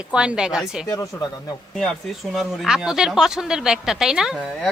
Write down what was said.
Coin bag আছে। 1300 টাকা। নাও, নিয়ে আসছি সোনার হরিণ। আপুদের পছন্দের ব্যাগটা, তাই না? হ্যাঁ।